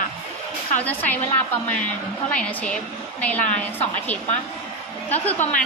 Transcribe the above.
เขาจะใช้เวลาประมาณเท่าไหร่นะเชฟ ในไลน์2 อาทิตย์ปะ ก็คือประมาณ